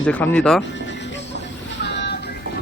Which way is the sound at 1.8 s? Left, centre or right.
Left.